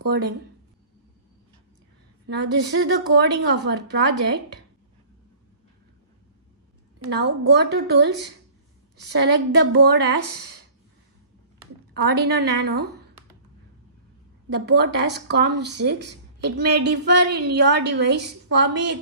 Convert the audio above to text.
Coding. Now this is the coding of our project. Now go to tools, select the board as Arduino Nano, the port as COM6. It may differ in your device. For me